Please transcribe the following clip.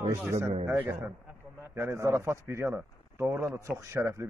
Eşidirsən, həqiqətən. Yəni zarafat bir yana, doğrudan da çox şərəfli.